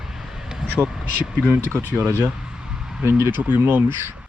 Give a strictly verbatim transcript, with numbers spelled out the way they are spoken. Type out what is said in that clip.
Çok şık bir görüntü katıyor araca. Rengiyle çok uyumlu olmuş.